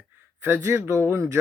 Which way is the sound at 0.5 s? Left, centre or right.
Right.